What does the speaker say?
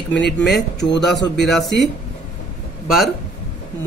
Minute में 1482 बार।